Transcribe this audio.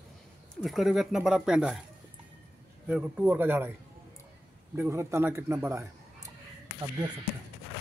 उसका देखो इतना बड़ा पेंडा है, देखो 2 और का झाड़ा है, देखो उसका तना कितना बड़ा है, आप देख सकते हैं।